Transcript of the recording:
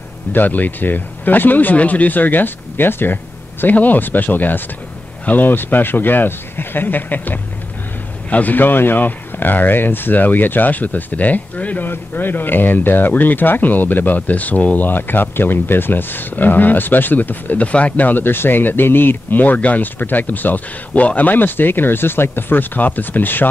Dudley, too. Actually, maybe we should introduce our guest here. Say hello, special guest. Hello, special guest. How's it going, y'all? All right, we got Josh with us today. Right on, right on. And we're going to be talking a little bit about this whole cop-killing business, especially with the fact now that they're saying that they need more guns to protect themselves. Well, am I mistaken, or is this like the first cop that's been shot?